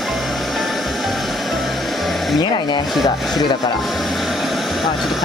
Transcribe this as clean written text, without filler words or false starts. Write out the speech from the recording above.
見えないね、日が昼だから。まあちょっと。